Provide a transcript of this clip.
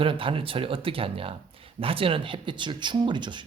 그럼 단열 처리 어떻게 하냐? 낮에는 햇빛을 충분히 주세요.